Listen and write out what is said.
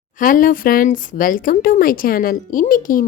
Hello friends, welcome to my channel. இன்றைக்கி